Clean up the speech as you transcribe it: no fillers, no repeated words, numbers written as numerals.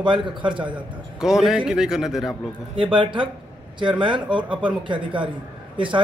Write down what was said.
Mobile का खर्च आ जाता है। कौन है कि नहीं करने दे रहे हैं आप लोग को? ये बैठक चेयरमैन और अपर मुख्य अधिकारी ये।